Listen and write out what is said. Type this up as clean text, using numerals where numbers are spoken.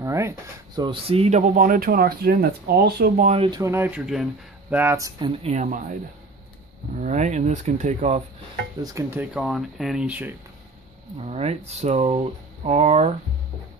All right, so C double bonded to an oxygen that's also bonded to a nitrogen, that's an amide. All right, and this can take on any shape. All right, so R.